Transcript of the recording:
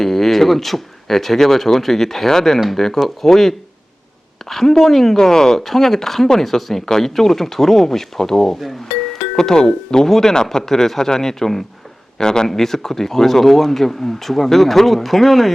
재건축. 예, 재개발 재건축 이게 돼야 되는데 그 거의 한 번인가 청약이 딱 한 번 있었으니까 이쪽으로 좀 들어오고 싶어도 그렇다고 노후된 아파트를 사자니 좀 약간 리스크도 있고 그래서 노후환경, 주거환경이 안 그래서 결국 좋아요. 보면은.